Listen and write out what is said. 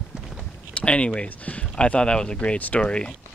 Anyways, I thought that was a great story.